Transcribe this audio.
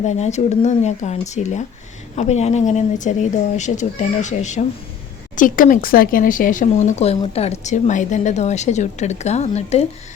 ഞാൻ ചുടുന്നത് ഞാൻ കാണിച്ചില്ല. അപ്പോൾ ഞാൻ എങ്ങനെയാണെന്ന് വെച്ചാൽ ഈ ദോശ ചുട്ടതിന് ശേഷം ചിക്കൻ മിക്സാക്കിയതിന് ശേഷം 3 കോഴിമുട്ട അടച്ച് മൈദന്റെ ദോശ ചുട്ടെടുക്കുക. എന്നിട്ട്